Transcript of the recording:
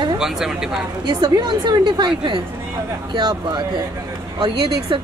175। ये सभी 175 है, क्या बात है। और ये देख सकते।